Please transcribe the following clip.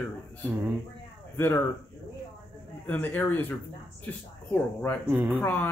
Areas that are, and the areas are just horrible, right? Crime.